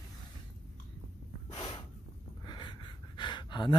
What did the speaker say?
鼻。